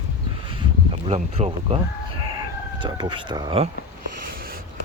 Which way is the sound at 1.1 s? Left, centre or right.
Centre.